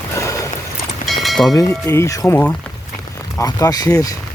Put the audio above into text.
তবে এই সময় আকাশের